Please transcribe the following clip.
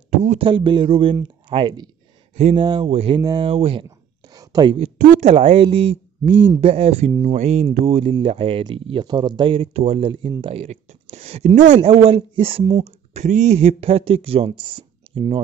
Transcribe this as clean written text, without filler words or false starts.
Total bilirubin عالي هنا وهنا وهنا. طيب ال total عالي، مين بقى في النوعين دول اللي عالي؟ يا ترى ال direct ولا ال indirect؟ النوع الأول اسمه pre-hepatic jaundice. النوع.